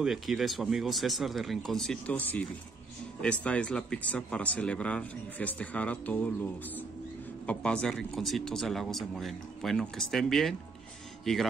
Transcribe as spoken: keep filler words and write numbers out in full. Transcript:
De aquí de su amigo César de Rinconcitos, y esta es la pizza para celebrar y festejar a todos los papás de Rinconcitos de Lagos de Moreno. Bueno, que estén bien y gracias.